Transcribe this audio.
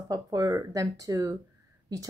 Up for them to reach.